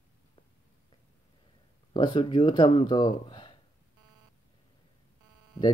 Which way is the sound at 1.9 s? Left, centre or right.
Centre.